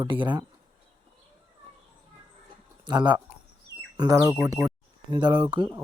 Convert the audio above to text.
ஒட்டிக்கிறேன். நல்லா இந்த அளவுக்கு.